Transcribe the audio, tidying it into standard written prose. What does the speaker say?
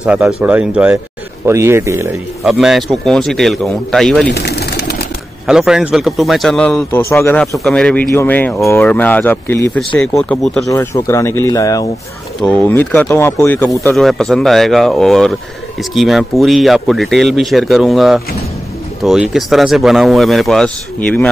साथ आज थोड़ा एंजॉय। और ये टेल है जी, अब मैं इसको कौन सी टेल कहूँ, टाई वाली। Hello friends, welcome to my channel. तो स्वागत है आप सबका मेरे वीडियो में, और मैं आज आपके लिए फिर से एक और कबूतर जो है शो कराने के लिए लाया हूँ। तो उम्मीद करता हूँ आपको ये कबूतर जो है पसंद आएगा और इसकी मैं पूरी आपको डिटेल भी शेयर करूँगा। तो ये किस तरह से बना हुआ है मेरे पास, ये भी मैं।